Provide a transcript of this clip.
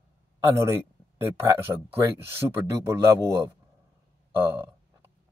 I know they practice a great super duper level of